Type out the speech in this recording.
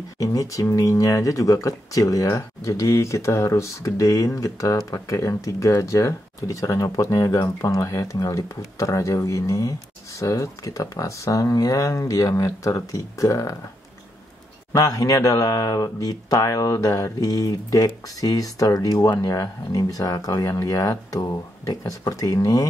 Ini chimney-nya aja juga kecil ya. Jadi kita harus gedein, kita pakai yang 3 aja. Jadi cara nyopotnya ya gampang lah ya, tinggal diputar aja begini. Set, kita pasang yang diameter 3. Nah, ini adalah detail dari deck si Sturdy One ya. Ini bisa kalian lihat tuh, decknya seperti ini.